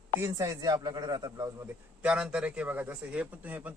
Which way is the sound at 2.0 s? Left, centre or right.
Centre.